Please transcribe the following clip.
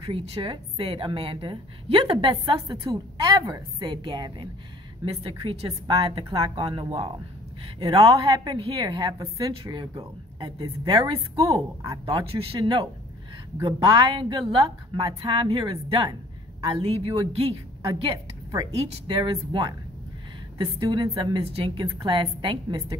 Creecher, said Amanda. You're the best substitute ever, said Gavin. Mr. Creecher spied the clock on the wall. It all happened here half a century ago. At this very school, I thought you should know. Goodbye and good luck. My time here is done. I leave you a gift. For each there is one. The students of Miss Jenkins' class thanked Mr.